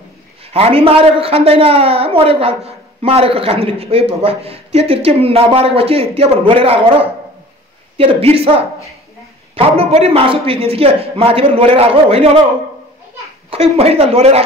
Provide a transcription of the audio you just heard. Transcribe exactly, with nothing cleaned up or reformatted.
हामी मारेको खाँदैन, मरेको खान् मारेको खाँदैन। ए बाबा, त्यो के नमारेको भए के त्यहाँबाट लोडेर आएको र? त्यो त वीर छ, फाप्लो पनि मासु पिच्दिन्छ के माथिबाट लोडेर आएको होइन होला हौ। खोइ मैले त लोडेर आएको।